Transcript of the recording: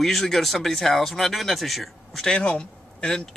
We usually go to somebody's house. We're not doing that this year. We're staying home and